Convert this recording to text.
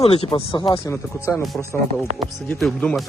Вони, типу, согласні на таку ціну, просто треба обсидіти, обдумати.